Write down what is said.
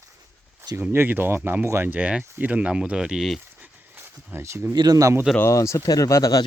지금 여기도 나무가 이제 이런 나무들이, 지금 이런 나무들은 습해를 받아 가지고.